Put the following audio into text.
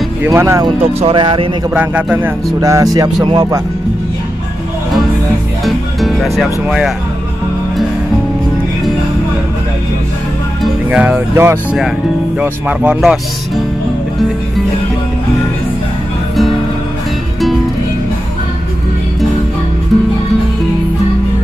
Gimana untuk sore hari ini keberangkatannya? Sudah siap semua, Pak? Sudah siap. Sudah siap semua ya? Tinggal jos ya, jos Markondos.